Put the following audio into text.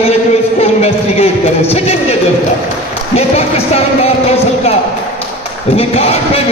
जो इसको इन्वेस्टिगेट करे, सिटिंग जजेस का। ये पाकिस्तान बार काउंसिल का रिकॉर्ड पे।